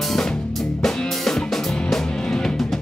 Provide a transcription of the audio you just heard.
(no speech)